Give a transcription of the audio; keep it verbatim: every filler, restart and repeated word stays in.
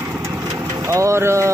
और।